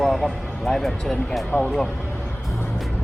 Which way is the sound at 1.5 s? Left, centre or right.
Left.